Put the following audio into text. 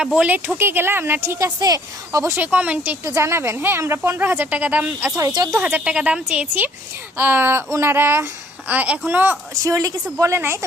বলে ঠকে গেলাম না ঠিক আছে, অবশ্যই কমেন্টে একটু জানাবেন। হ্যাঁ, আমরা 15,000 টাকা দাম, সরি 14,000 টাকা দাম চেয়েছি। ওনারা এখনও শিওরলি কিছু বলে নাই।